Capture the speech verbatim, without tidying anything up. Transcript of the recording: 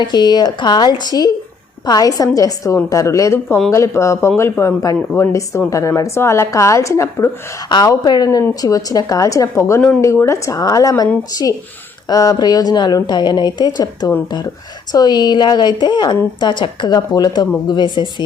మనకి కాల్చి పాయసం చేస్తూ ఉంటారు, లేదు పొంగలి పొంగలి వండిస్తూ ఉంటారు అనమాట. సో అలా కాల్చినప్పుడు ఆవు పేడ నుంచి వచ్చిన కాల్చిన పొగ నుండి కూడా చాలా మంచి ప్రయోజనాలు ఉంటాయని అయితే చెప్తూ ఉంటారు. సో ఇలాగైతే అంతా చక్కగా పూలతో ముగ్గు వేసేసి.